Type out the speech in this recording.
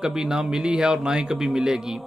कभी ना मिली है और ना ही कभी मिलेगी।